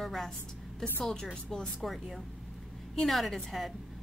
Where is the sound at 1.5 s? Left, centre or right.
Centre.